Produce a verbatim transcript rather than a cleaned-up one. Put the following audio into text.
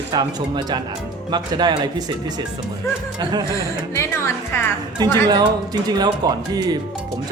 ตามชมอาจารย์อั๋นมักจะได้อะไรพิเศษพิเศษเสมอ แน่นอนค่ะ จริงๆแล้วจริง ๆ แล้วก่อนที่ผมจะ